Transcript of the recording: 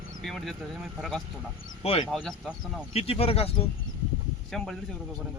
Payment देतं, त्याच्यामध्ये फरक असतो ना. होय. भाव जास्त असतो ना. किती फरक असतो? 100-150 रुपयापर्यंत.